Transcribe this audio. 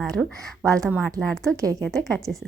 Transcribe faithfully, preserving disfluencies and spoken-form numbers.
వాళ్ళతో మాట్లాడుతూ కేక్ అయితే కట్ చేసేసాను.